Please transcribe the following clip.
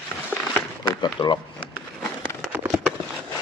ហើយកាត់ត្រឡប់។